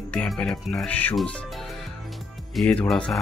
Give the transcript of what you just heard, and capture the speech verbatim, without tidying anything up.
देखते हैं पहले अपना शूज़। ये थोड़ा सा।